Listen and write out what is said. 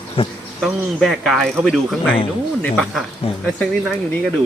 ต้องแบกกายเข้าไปดูข้างในนู้นในป่าแล้วทั้งที่นั่งอยู่นี่ก็ดู